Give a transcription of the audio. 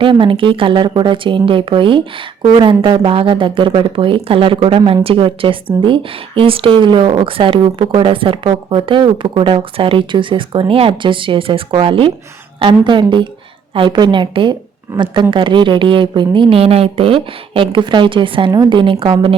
మనకి కలర్ కూడా చేంజ్ అయిపోయి కూర అంతా బాగా దగ్గర పడిపోయి కలర్ కూడా మంచిగా వచ్చేస్తుంది. ఈ స్టేజ్లో ఒకసారి ఉప్పు కూడా సరిపోకపోతే ఉప్పు కూడా ఒకసారి చూసేసుకొని అడ్జస్ట్ చేసేసుకోవాలి. అంతే అండి, అయిపోయినట్టే. మొత్తం కర్రీ రెడీ అయిపోయింది. నేనైతే ఎగ్ ఫ్రై చేశాను. దీనికి కాంబినేషన్.